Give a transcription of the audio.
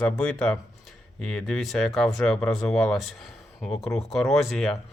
Забита. І дивіться, яка вже образувалась вокруг корозія.